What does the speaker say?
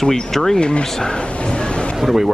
Sweet dreams. What are we